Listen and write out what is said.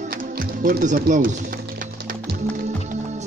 Fuertes aplausos.